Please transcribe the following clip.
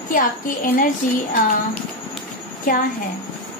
कि आपकी एनर्जी क्या है।